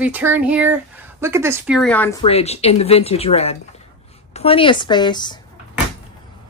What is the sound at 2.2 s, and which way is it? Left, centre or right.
Speech, centre.